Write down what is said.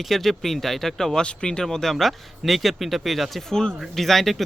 নেকের যে প্রিন্টটা, এটা একটা ওয়াশ প্রিন্টের মধ্যে আমরা নেকের প্রিন্টটা পেয়ে যাচ্ছি। ফুল ডিজাইনটা একটু।